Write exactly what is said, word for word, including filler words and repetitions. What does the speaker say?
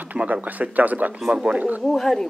Bwatuma agaruka se cyangwa se bwatuma aboneka. Ubu hari.